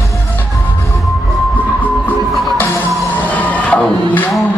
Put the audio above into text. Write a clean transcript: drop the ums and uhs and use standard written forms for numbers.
Oh yeah.